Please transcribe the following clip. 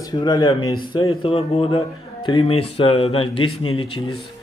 С февраля месяца этого года, 3 месяца, значит, 10 дней лечились.